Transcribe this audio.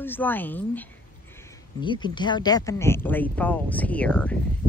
Lane, and you can tell definitely falls here.